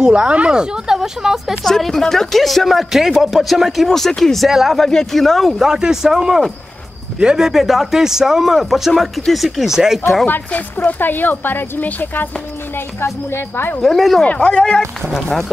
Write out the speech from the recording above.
Lá, mano. Ajuda, eu vou chamar os pessoal ali pra você. Que chama quem? Pode chamar quem você quiser lá, vai vir aqui não. Dá atenção, mano. E aí, bebê, dá atenção, mano. Pode chamar quem você quiser, então. Ô, para de ser escroto aí, ô. Para de mexer com as meninas aí, com as mulheres, vai, ô. E aí, menor? Ai, ai, ai. Caraca.